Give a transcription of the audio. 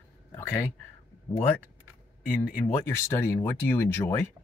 Okay? What in what you're studying, what do you enjoy?